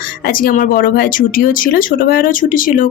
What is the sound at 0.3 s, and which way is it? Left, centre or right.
Speech, left.